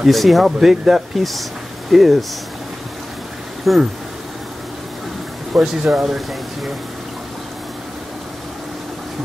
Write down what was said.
You see how big that piece is? Of course, these are other tanks here.